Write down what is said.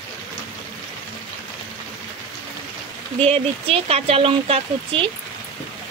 দিয়ে দিচ্ছি কাঁচা লঙ্কা কুচি।